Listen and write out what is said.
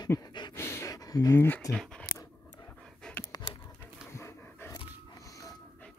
Eita.